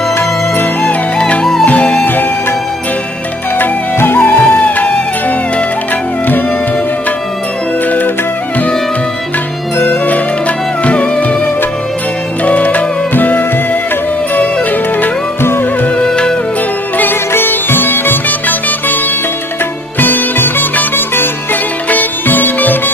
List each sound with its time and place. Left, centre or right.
0.8 s music: left
3.5 s music: left
4.6 s music: left
9.8 s music: left
16.0 s music: centre
17.0 s sitar: left
20.0 s music: left